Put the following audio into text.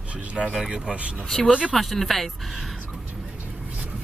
She's not gonna get punched in the face. She will get punched in the face.